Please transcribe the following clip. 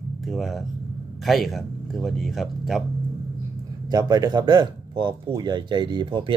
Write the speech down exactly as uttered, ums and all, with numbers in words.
ถือว่าไข่ครับ ถือว่าดีครับ จับ จับไปเด้อครับเด้อพ่อผู้ใหญ่ใจดีพ่อเพชร